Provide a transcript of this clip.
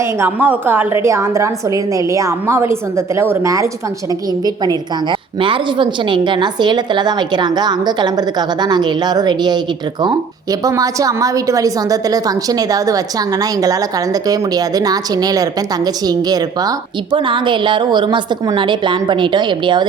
எங்கள் அம்மாவுக்கு ஆல்ரெடி ஆந்திரான்னு சொல்லியிருந்தேன் இல்லையா? அம்மா வழி சொந்தத்தில் ஒரு மேரேஜ் ஃபங்க்ஷனுக்கு இன்வைட் பண்ணியிருக்காங்க. மேரேஜ் ஃபங்க்ஷன் எங்கன்னா சேலத்தில் தான் வைக்கிறாங்க. அங்கே கிளம்புறதுக்காக தான் நாங்கள் எல்லாரும் ரெடி ஆகிக்கிட்டு இருக்கோம். எப்போமாச்சும் அம்மா வீட்டு வழி சொந்தத்தில் ஃபங்க்ஷன் ஏதாவது வச்சாங்கன்னா எங்களால் கலந்துக்கவே முடியாது. நான் சென்னையில் இருப்பேன், தங்கச்சி இங்கே இருப்பா. இப்போ நாங்கள் எல்லாரும் ஒரு மாதத்துக்கு முன்னாடியே பிளான் பண்ணிட்டோம், எப்படியாவது.